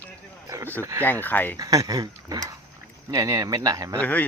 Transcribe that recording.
ศึกแย่งไข่ เนี่ยเม็ดน่ะเห็นไหม เฮ้ยเฮ้ย